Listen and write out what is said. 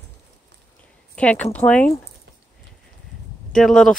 Can't complain. Did a little